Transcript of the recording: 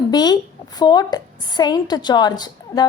B Fort Saint George.